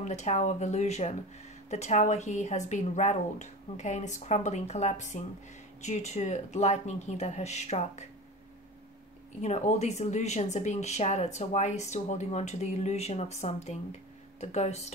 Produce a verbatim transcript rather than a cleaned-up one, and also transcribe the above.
The Tower of Illusion. The tower here has been rattled, okay, and it's crumbling, collapsing due to lightning here that has struck. You know, all these illusions are being shattered, so why are you still holding on to the illusion of something? The ghost.